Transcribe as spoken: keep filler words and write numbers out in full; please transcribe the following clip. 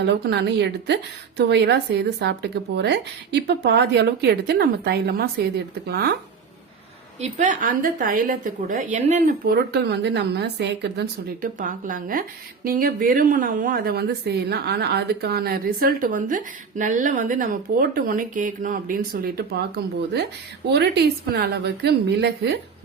அளவுக்கு நான் எடுத்து துவையலாக செய்து சாப்பிட்டுக்க போகிறேன். இப்போ பாதி அளவுக்கு எடுத்து நம்ம தைலமாக செய்து எடுத்துக்கலாம். இப்போ அந்த தைலத்தை கூட என்னென்ன பொருட்கள் வந்து நம்ம சேர்க்கறதுன்னு சொல்லிட்டு பார்க்கலாங்க. நீங்கள் வெறுமனாவும் அதை வந்து செய்யலாம். ஆனால் அதுக்கான ரிசல்ட் வந்து நல்லா வந்து நம்ம போட்டு உடனே கேட்கணும் அப்படின்னு சொல்லிட்டு பார்க்கும்போது ஒரு டீஸ்பூன் அளவுக்கு மிளகு.